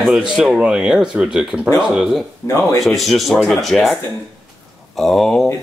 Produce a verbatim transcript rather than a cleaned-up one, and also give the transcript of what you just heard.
But it's still running air through it to compress No. it, is it? No, it, So it's just like a jack? Piston. Oh.